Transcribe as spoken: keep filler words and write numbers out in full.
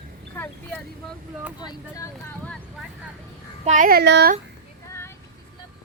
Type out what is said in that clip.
खालती आली मग ब्लॉग बंद. काय झालं?